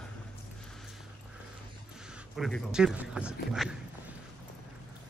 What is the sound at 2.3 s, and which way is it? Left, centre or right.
Speech, centre.